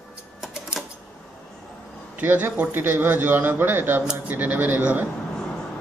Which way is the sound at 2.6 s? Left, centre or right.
Right.